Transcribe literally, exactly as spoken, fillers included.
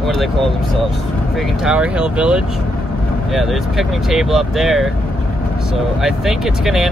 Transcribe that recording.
What do they call themselves? Freaking Tower Hill Village? Yeah, there's a picnic table up there. So I think it's gonna end.